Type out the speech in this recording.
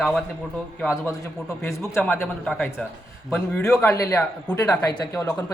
गावातले फोटो किंवा आजूबाजूचे फोटो फेसबुकच्या माध्यमातून टाकायचा, पण व्हिडिओ काढलेल्या कुठे टाकायच्या किंवा लोकांपर्यंत.